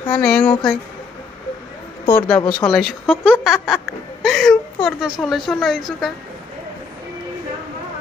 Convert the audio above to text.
Ani engo khai. Porda bo solai solai. Porda solai solai suka.